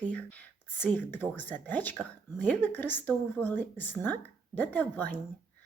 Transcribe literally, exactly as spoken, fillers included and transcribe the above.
В цих двох задачках ми використовували знак додавання.